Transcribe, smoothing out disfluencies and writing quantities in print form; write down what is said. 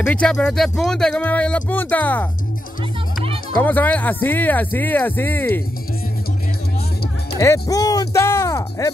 Bicha, pero esta es punta, ¿cómo va a la punta? ¿Cómo se va? Así, así, así. ¡Es punta! ¡Es